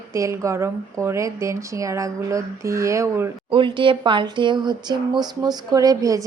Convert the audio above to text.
তেল গরম করে দেন সিঙ্গারাগুলো দিয়ে উল্টিয়ে পাল্টিয়ে হচ্ছে মুসমুস করে ভেজে।